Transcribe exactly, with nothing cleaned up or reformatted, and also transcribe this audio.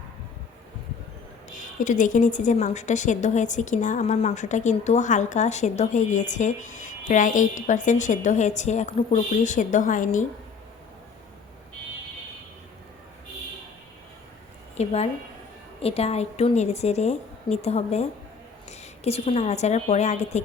একটু দেখে নিচ্ছি যে মাংসটা সেদ্ধ হয়েছে কি না। আমার মাংসটা কিন্তু হালকা সেদ্ধ হয়ে গিয়েছে, প্রায় এইট্টি পারসেন্ট সেদ্ধ হয়েছে, এখনও পুরোপুরি সেদ্ধ হয়নি। এবার এটা আরেকটু নেড়ে চেড়ে নিতে হবে। কিছুক্ষণ নাড়াচাড়ার পরে আগে থেকে।